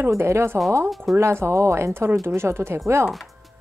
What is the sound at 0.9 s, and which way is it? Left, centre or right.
Speech, centre.